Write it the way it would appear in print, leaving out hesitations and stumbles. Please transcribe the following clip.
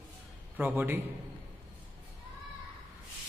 Property.